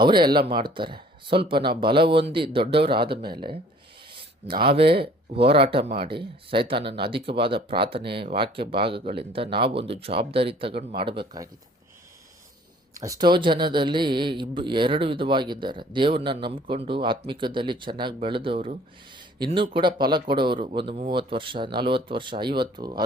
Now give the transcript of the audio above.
ಅವರೇ ಎಲ್ಲ ಮಾಡ್ತಾರೆ. ಸ್ವಲ್ಪ ನಾವು ಬಲ ಹೊಂದಿ ದೊಡ್ಡವರಾದ ಮೇಲೆ ನಾವೇ ಹೋರಾಟ ಮಾಡಿ ಸೈತಾನನ ಅಧಿಕವಾದ ಪ್ರಾರ್ಥನೆ, ವಾಕ್ಯ ಭಾಗಗಳಿಂದ ನಾವೊಂದು ಜವಾಬ್ದಾರಿ ತಗೊಂಡು ಮಾಡಬೇಕಾಗಿದೆ. ಎಷ್ಟೋ ಜನದಲ್ಲಿ ಎರಡು ವಿಧವಾಗಿದ್ದಾರೆ. ದೇವ್ರನ್ನ ನಂಬಿಕೊಂಡು ಆತ್ಮಿಕದಲ್ಲಿ ಚೆನ್ನಾಗಿ ಬೆಳೆದವರು, ಇನ್ನೂ ಕೂಡ ಫಲ ಕೊಡೋರು, ಒಂದು 30 ವರ್ಷ, 40 ವರ್ಷ, 50.